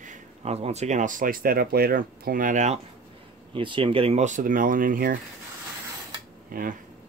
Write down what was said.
Once again, I'll slice that up later, pulling that out. You can see I'm getting most of the melon in here. Yeah.